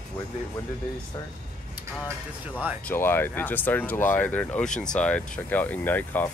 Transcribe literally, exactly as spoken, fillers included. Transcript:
When did when did they start? Uh, this July. July. Yeah, they just started in July. They're in Oceanside. Check out Ignite Coffee.